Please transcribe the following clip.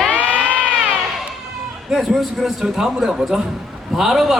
네, 종현 씨, 그래서 저희 다음 무대가 뭐죠? 바로.